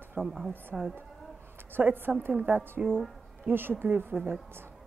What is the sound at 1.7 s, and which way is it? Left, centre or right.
A woman's voice, right.